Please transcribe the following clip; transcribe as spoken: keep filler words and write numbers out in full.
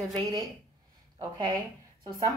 Activated, okay? So some